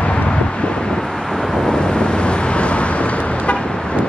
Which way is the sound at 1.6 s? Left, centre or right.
Left.